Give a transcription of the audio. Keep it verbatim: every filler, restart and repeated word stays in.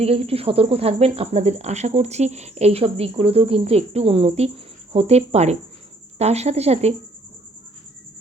দিকে একটু সতর্ক থাকবেন। আপনাদের আশা করছি এই সব দিকগুলোতেও কিন্তু একটু উন্নতি হতে পারে। তার সাথে সাথে।